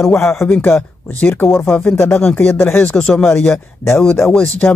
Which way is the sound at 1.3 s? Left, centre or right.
Left.